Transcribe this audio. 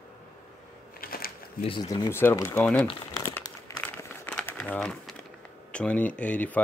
This is the new setup was going in. 2085.